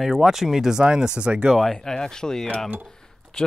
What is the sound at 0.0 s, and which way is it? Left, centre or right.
Speech, centre.